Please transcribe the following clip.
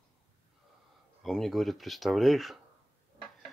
А он мне говорит, представляешь,